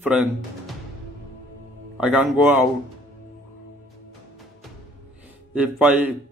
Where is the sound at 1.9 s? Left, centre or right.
Centre.